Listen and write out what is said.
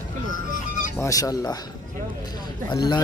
माशाअल्लाह। अल्लाह।